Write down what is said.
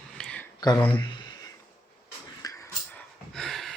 কারণ।